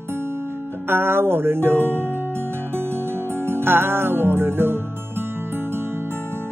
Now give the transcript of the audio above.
I wanna know, I wanna know.